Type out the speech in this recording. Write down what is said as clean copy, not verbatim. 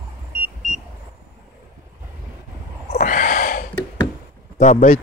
Tā,